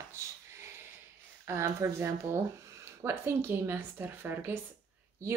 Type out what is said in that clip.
For example, what think ye, Maister Fergus? You